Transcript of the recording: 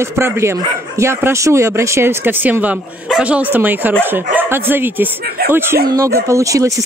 Проблем. Я прошу и обращаюсь ко всем вам. Пожалуйста, мои хорошие, отзовитесь. Очень много получилось.